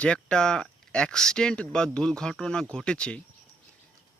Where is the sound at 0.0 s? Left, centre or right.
Centre.